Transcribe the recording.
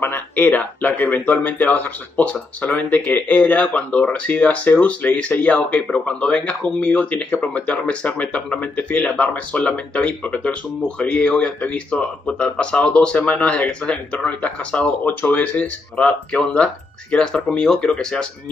Hermana Hera, la que eventualmente va a ser su esposa. Solamente que Hera, cuando recibe a Zeus, le dice: ya, ok, pero cuando vengas conmigo tienes que prometerme serme eternamente fiel y amarme solamente a mí, porque tú eres un mujeriego, ya te he visto, puta, han pasado 2 semanas desde que estás en el trono y te has casado 8 veces, ¿verdad? ¿Qué onda? Si quieres estar conmigo, quiero que seas